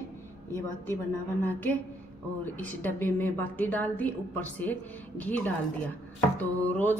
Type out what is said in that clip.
ये बाती बना बना के और इस डब्बे में बाती डाल दी, ऊपर से घी डाल दिया। तो रोज।